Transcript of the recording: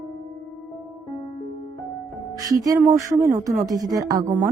শীতের মরশুমে নতুন অতিথিদের আগমন।